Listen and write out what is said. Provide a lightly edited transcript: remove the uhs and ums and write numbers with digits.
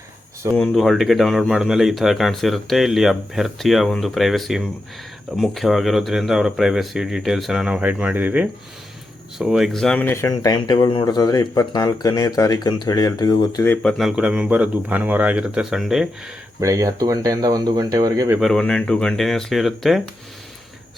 So ಒಂದು hall ticket download ಮಾಡಿದ್ಮೇಲೆ ಈ ಥರ ಕಾಣಿಸಿರುತ್ತೆ. ಇಲ್ಲಿ ಅಭ್ಯರ್ಥಿಯ ಒಂದು ಪ್ರೈವಸಿ ಮುಖ್ಯವಾಗಿರೋದ್ರಿಂದ ಅವರ ಪ್ರೈವಸಿ ಡೀಟೇಲ್ಸನ್ನು ನಾವು ಹೈಡ್ ಮಾಡಿದ್ದೀವಿ. So examination time table ನೋಡೋದಾದರೆ, 24ನೇ ತಾರೀಕು ಅಂತ ಹೇಳಿ ಎಲ್ರಿಗೂ ಗೊತ್ತಿದೆ. 24 ನವೆಂಬರ್, ಅದು ಭಾನುವಾರ ಆಗಿರುತ್ತೆ, ಸಂಡೇ. ಬೆಳಗ್ಗೆ 10 ಗಂಟೆಯಿಂದ 1 ಗಂಟೆವರೆಗೆ paper 1 and 2 continuously ಇರುತ್ತೆ.